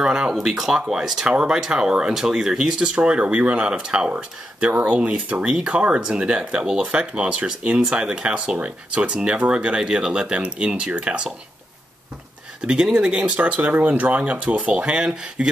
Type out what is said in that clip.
On out will be clockwise, tower by tower, until either he's destroyed or we run out of towers. There are only 3 cards in the deck that will affect monsters inside the castle ring, so it's never a good idea to let them into your castle. The beginning of the game starts with everyone drawing up to a full hand. You get